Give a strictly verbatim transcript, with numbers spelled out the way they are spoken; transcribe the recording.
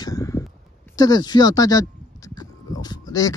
这个需要大家那些。